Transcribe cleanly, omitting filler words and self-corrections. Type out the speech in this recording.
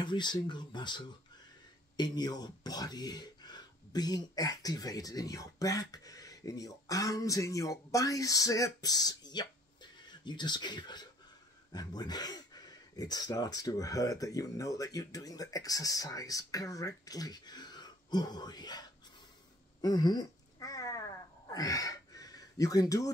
Every single muscle in your body being activated, in your back, in your arms, in your biceps. Yep. You just keep it. And when it starts to hurt, that you know that you're doing the exercise correctly. Oh, yeah. You can do